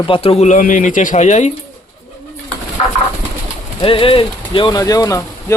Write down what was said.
পাত্রগুলো আমি নিচে সাজাই। এই এই, যেও না, যেও না।